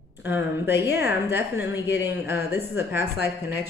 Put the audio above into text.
But yeah, I'm definitely getting, this is a past life connection.